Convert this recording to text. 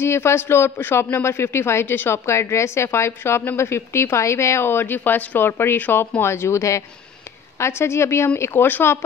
जी first floor shop number 55 जो shop का address है, शॉप नंबर 55 है और जी फर्स्ट फ्लोर पर ये शॉप मौजूद है। अच्छा जी, अभी हम एक और शॉप।